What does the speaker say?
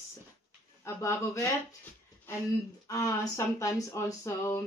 Above of it, and sometimes also